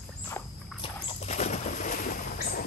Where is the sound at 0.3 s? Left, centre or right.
Centre.